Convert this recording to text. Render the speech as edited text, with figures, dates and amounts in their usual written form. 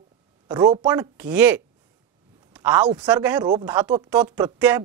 रोपण किए, आ उपसर्ग है, रोप धातु तो प्रत्यय।